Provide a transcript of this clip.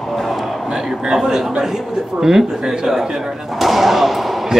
Matt, your parents I'm gonna hit with it for a little bit. Your parents have your kid right now? Yeah.